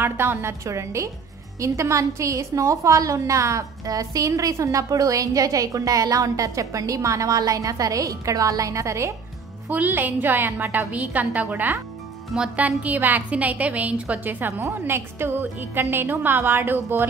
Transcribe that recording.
ఆడుతూ ఉన్నారు చూడండి. ఇంత మంచి స్నోఫాల్ ఉన్న సీనరీస్ ఉన్నప్పుడు ఎంజాయ్ చేయకుండా ఎలా ఉంటారు చెప్పండి. మన వాళ్ళైనా సరే ఇక్కడ వాళ్ళైనా సరే ఫుల్ ఎంజాయ్ అనమాట వీక్ అంతా కూడా. మొత్తానికి వ్యాక్సిన్ అయితే వేయించుకొచ్చేసాము. నెక్స్ట్ ఇక్కడ నేను మా వాడు బోర్.